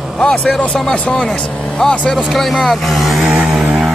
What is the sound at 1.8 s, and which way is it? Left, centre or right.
Speech, centre.